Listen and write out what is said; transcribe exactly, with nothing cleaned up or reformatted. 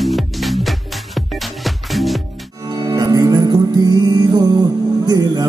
Caminar contigo de la